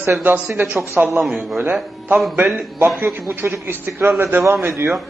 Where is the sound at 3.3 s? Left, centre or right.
Right.